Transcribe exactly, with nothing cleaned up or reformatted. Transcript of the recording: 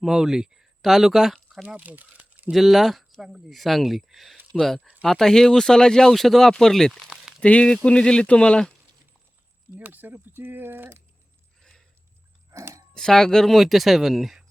माऊली, तालुका? खानापूर. जिल्हा? सांगली. सांगली. बर, आता हे उसाला जे औषधं वापरलेत ते हे कुणी दिली तुम्हाला? नेटसर्फची. सागर मोहिते साहेबांनी.